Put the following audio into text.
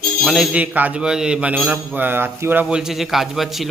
মানে যে কাজ বাজ, মানে ওনার আত্মীয়রা বলছে যে কাজ বাজ ছিল।